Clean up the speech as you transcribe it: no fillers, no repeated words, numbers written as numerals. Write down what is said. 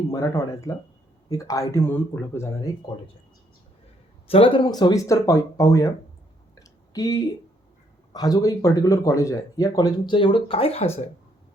मराठवाड्यातला एक IIT म्हणून ओळखलं जाणारं एक कॉलेज आहे. चला तर मग सविस्तर पाहूया की हा जो काही पर्टिक्युलर कॉलेज आहे, या कॉलेजचं एवढं काय खास आहे.